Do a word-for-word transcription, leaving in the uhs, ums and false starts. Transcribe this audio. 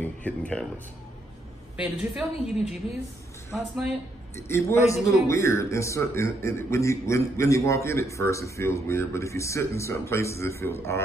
Hidden cameras. Babe, did you feel any heebie-jeebies last night? It was a little weird. In certain, in, in, when you when when you walk in at first, it feels weird. But if you sit in certain places, it feels odd.